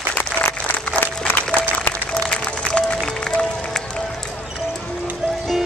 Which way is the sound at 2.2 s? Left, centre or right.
Left.